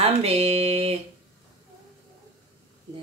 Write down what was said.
Nzambe.